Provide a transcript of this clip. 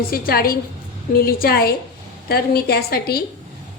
240 मिलीचा आहे, तर मी त्यासाठी.